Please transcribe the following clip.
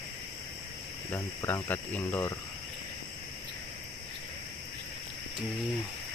dan perangkat indoor. Oke.